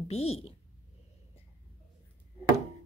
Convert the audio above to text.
B.